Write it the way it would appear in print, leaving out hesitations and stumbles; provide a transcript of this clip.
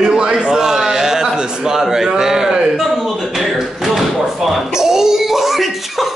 He likes that. Oh, yeah, that's the spot right there. Something a little bit bigger, a little bit more fun. Oh my God!